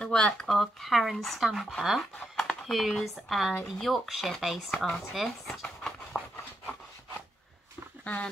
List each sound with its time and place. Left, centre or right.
0.0 s speech: centre
5.1 s a sound: centre
8.0 s speech: centre